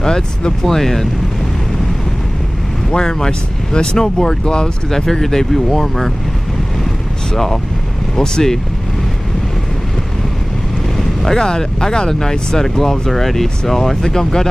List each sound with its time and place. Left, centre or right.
0.0 s speech: centre
0.7 s speech: centre
2.9 s speech: centre
8.2 s speech: centre
11.0 s speech: centre